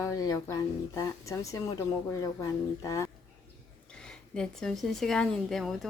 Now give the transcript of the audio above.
먹으려고 합니다. 점심으로 먹으려고 합니다. 네, 점심시간인데 모두.